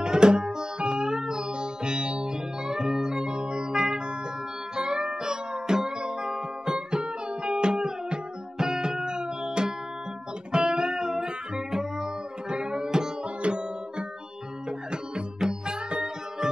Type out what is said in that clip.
(no speech)